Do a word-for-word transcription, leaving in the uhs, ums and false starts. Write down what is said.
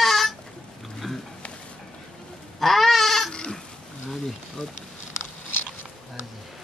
Allez, hop. Vas-y.